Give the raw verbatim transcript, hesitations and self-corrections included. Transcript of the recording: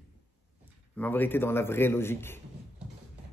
Mais en vérité, dans la vraie logique,